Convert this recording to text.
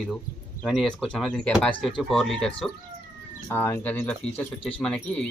ఇవన్నీ చేసుకోవచ్చు అన్నమాట. దీని కెపాసిటీ వచ్చి 4 లీటర్స్. ఇంకా దీంట్లో ఫీచర్స్ వచ్చేసి మనకి.